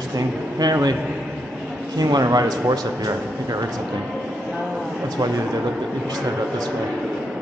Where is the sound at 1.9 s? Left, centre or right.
Right.